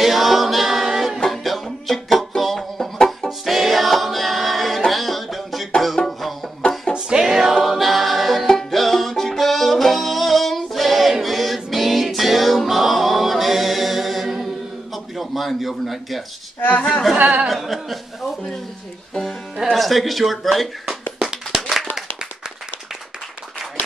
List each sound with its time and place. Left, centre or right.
0.0 s a capella: centre
1.3 s music: centre
6.0 s music: centre
6.9 s music: right
7.2 s music: centre
7.5 s choir: centre
8.5 s music: centre
15.1 s a sound: centre
17.5 s chuckle: centre
19.5 s music: centre
21.5 s clapping: centre